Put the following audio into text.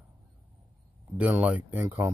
Then like, then comment.